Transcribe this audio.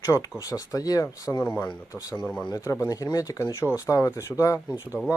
Чітко все стає, все нормально, то все нормально. Не треба ні герметика, нічого, ставити сюди, він сюди влазить.